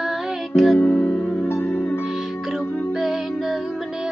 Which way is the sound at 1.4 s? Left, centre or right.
Left.